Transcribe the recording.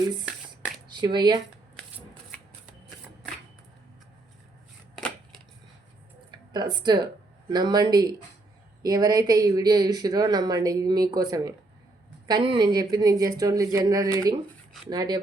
Shivayya. Trust, నమ్మండి. ఎవరైతే ఈ వీడియో చూసిరో నమ్మండి, ఇది మీకోసమే. కానీ నేను చెప్పింది just only general reading, not.